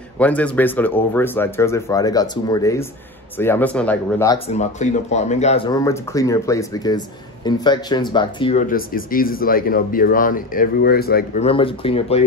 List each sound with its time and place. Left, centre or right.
0.2 s speech: centre
4.5 s speech: left
11.4 s speech: centre